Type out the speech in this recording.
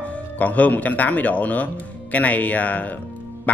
Còn hơn 180 độ nữa. Cái này.